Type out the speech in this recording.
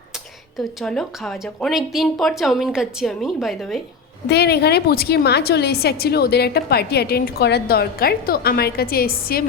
তো চলো খাওয়া যাক। অনেক দিন পর চাউমিন খাচ্ছি আমি, by the way. দেন এখানে পুচকির মা চলে এসেছে। অ্যাকচুয়ালি ওদের একটা পার্টি অ্যাটেন্ড করার দরকার, তো আমার কাছে এসছে।